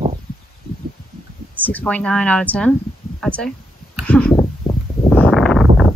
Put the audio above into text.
6.9 out of 10, I'd say.